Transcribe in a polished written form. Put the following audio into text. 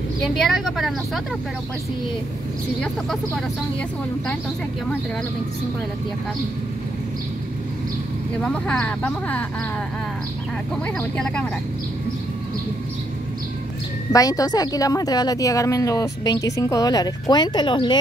Y enviar algo para nosotros, pero pues si Dios tocó su corazón y es su voluntad, entonces aquí vamos a entregar los 25 de la tía Carmen. Le vamos a, ¿cómo es? A voltear la cámara. Vaya, entonces aquí le vamos a entregar a la tía Carmen los 25 dólares. Cuéntelos,